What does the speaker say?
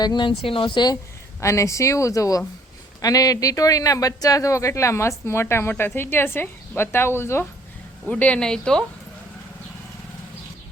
પ્રેગ્નન્સીનો છે. અને શિવ જુઓ અને ટીટોળીના બચ્ચા જુઓ, કેટલા મસ્ત મોટા મોટા થઈ ગયા છે. બતાવું જો, ઉડે નહીં તો.